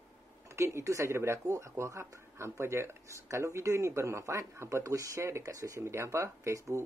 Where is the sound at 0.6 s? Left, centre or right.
Right.